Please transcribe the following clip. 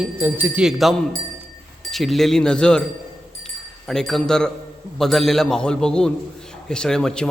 त्यांची ती एकदम चिडलेली नजर आणि एकंदर बदललेला माहोल बघून हे सगळे मच्छीमार.